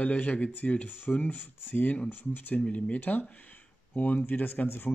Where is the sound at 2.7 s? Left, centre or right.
Left.